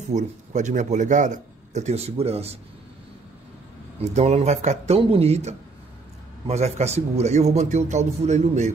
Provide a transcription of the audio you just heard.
Furo. Com a de meia polegada, eu tenho segurança. Então ela não vai ficar tão bonita, mas vai ficar segura. E eu vou manter o tal do furo aí no meio.